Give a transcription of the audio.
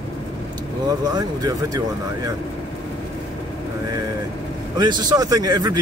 Well, I think we'll do a video on that, yeah. I mean, it's the sort of thing that everybody